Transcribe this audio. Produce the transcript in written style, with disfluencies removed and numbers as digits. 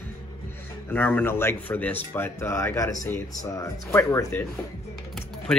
An arm and a leg for this, but I gotta say it's quite worth it. Put